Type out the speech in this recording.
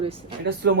এটা স্লো।